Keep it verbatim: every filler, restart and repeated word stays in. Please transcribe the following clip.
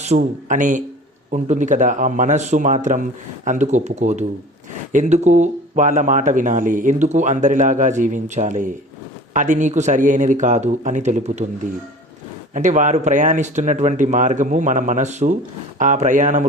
అనే ఉంటుంది కదా, ఆ మనస్సు మాత్రం అందుకు ఒప్పుకోదు. ఎందుకు వాళ్ళ మాట వినాలి, ఎందుకు అందరిలాగా జీవించాలి, అది నీకు సరి అయినది కాదు అని తెలుపుతుంది. అంటే వారు ప్రయాణిస్తున్నటువంటి మార్గము మన మనస్సు ఆ ప్రయాణము.